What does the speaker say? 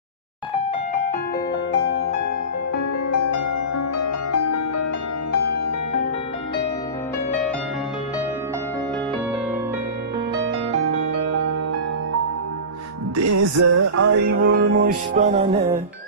Denize ay vurmuş bana ne?